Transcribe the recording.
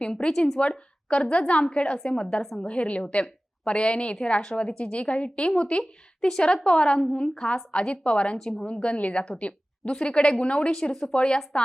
पिंपरी चिंचवड, कर्जत जामखेड असे मतदारसंघ हेरले होते. पर्यायाने इथे राष्ट्रवादीची जी काही टीम होती ती शरद पवारांहून खास अजित पवारांची म्हणून गणली जात होती. दुसरीकडे गुणवडी शिरसुफळ या